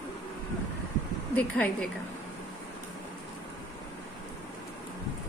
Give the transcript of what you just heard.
दिखाई देगा।